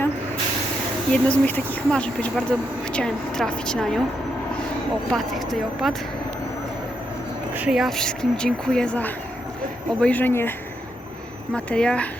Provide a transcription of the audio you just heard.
Jedno z moich takich marzeń, ponieważ bardzo chciałem trafić na nią. O, patyk tutaj opadł. Także ja wszystkim dziękuję za obejrzenie materiału.